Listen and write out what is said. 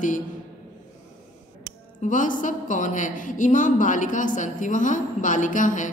वह सब कौन है? इमा बालिका सन्ति, वहाँ बालिका है।